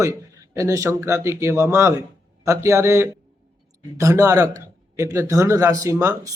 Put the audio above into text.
હોય એને સંક્રાંતિ કહેવામાં આવે. અત્યારે ધનારક એટલે ધન રાશિમાં.